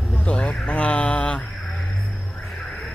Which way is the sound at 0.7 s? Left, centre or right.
Left.